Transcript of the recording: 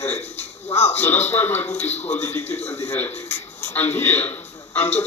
Heretic. Wow. So that's why my book is called The Dictator and the Heretic. And here, I'm talking.